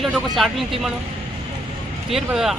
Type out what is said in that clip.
ఒక short film తీయమను తీరు.